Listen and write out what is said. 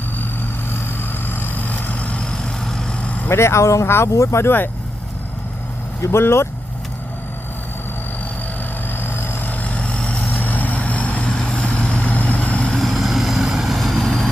ไม่ได้เอารองเท้าบูทมาด้วย อยู่บนรถ